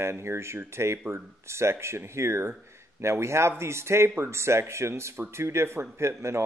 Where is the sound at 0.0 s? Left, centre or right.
Right.